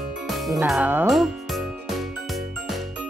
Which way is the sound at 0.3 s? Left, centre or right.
Centre.